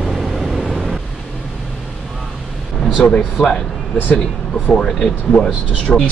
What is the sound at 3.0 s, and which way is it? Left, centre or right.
Speech, left.